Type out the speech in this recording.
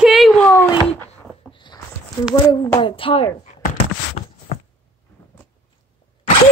Okay, Wally. We're run over by a tire.